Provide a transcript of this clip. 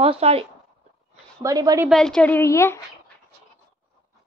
बहुत सारी बड़ी बड़ी बेल चढ़ी हुई है।